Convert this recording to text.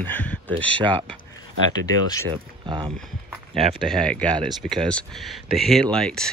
The shop at the dealership after I had got it is because the headlights.